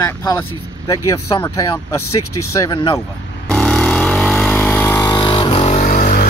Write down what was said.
Enact policies that give Summertown a 67 Nova.